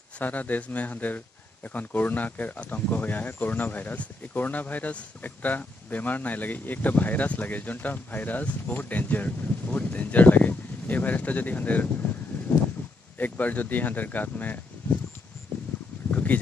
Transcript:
सारा देश में হাদের এখন করোনা के आतंक হয়ে है, कोरोना वायरस। এই कोरोना वायरस একটা বেমার নাই লাগে, একটা ভাইরাস লাগে, যোনটা ভাইরাস বহুত ডেঞ্জার, বহুত ডেঞ্জার লাগে। এই ভাইরাসটা যদি হাদের একবার যদি হাদের গাত में ঢুকি।